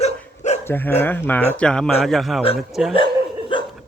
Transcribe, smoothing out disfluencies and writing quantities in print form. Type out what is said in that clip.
จะหาหมาจ๋าหมาอย่าเห่านะจ๊ะ